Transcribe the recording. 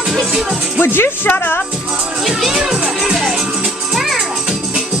Would you shut up? You do. Her.